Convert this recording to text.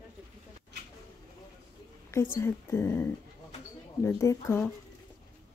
لقيت هاد le décor.